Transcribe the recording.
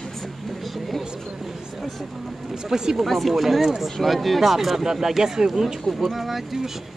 Спасибо, бабуля. Надеюсь. Да. Я свою внучку вот. Молодежь.